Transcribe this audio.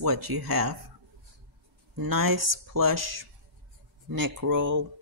What you have. Nice plush neck roll.